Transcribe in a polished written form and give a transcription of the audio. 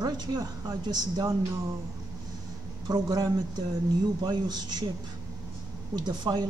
Right here, I just done programmed the new BIOS chip with the file.